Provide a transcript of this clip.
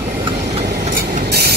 (no speech)